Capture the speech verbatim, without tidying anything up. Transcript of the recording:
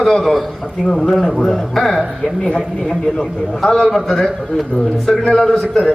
ಹೌದು ಹೌದು. ಮತ್ತೆ ಈಗ ಉದಾಹರಣೆ ಕೂಡ, ಹಾ. ಎಮ್ಮೆ ಹಾಕಿ ಹಿಂಡಿ ಎಲ್ಲಿ ಹೋಗ್ತದೆ? ಹಾಲಲ್ಲಿ ಬರ್ತದೆ. ಅದು ಎಲ್ಲಿ ಹೋದ್ರೆ? ಸಗಣಿಯಲ್ಲಾದ್ರೂ ಸಿಗ್ತದೆ.